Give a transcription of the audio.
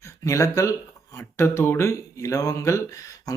Nilakkal, Attathodu, Elavangal,